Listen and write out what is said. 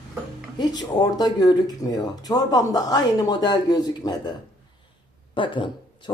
Hiç orada görükmüyor. Çorbamda aynı model gözükmedi. Bakın.